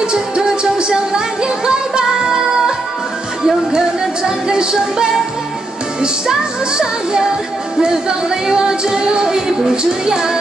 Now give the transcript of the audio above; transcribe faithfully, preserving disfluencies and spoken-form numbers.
挣脱，冲向蓝天怀抱，勇敢地张开双臂，闭上了双眼，远方离我只有一步之遥。